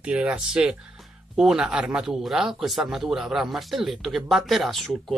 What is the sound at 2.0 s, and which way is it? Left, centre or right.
Speech, centre.